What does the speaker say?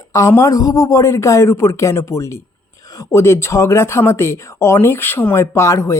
আমার হবু বরের গায়ের উপর কেন পড়লি? ওদের ঝগড়া থামাতে অনেক সময় পার হয়ে।